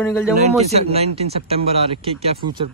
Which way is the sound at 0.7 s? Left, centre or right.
Centre.